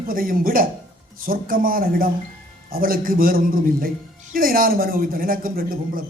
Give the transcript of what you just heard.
இருப்பதையும் விட சொர்க்கமான இடம் அவளுக்கு வேறொன்றும் இல்லை. இதை நானும் அனுபவித்தேன். எனக்கும் ரெண்டு பொம்பளை.